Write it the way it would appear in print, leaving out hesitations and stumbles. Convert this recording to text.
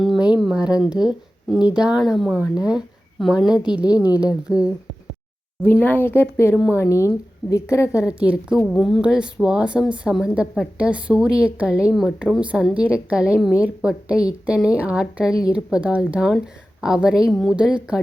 மறந்து நிதானமான மனதிலே நிலவு. விநாயகப் பெருமானின் விக்கிரகத்திற்கு உங்கள் சுவாசம் சம்பந்தப்பட்ட சூரியக்கலை மற்றும் சந்திரக்கலை மேற்பட்ட இத்தனை ஆற்றல் இருப்பதால் தான் அவரை முதல்.